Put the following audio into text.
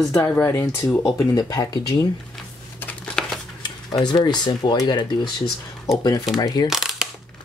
Let's dive right into opening the packaging. It's very simple. All you gotta do is just open it from right here.